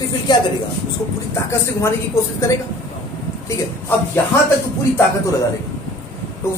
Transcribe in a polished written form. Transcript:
Field क्या करेगा, उसको पूरी ताकत से घुमाने की कोशिश करेगा, ठीक है। अब यहां तक तो पूरी ताकत तो लगा देगा, तो।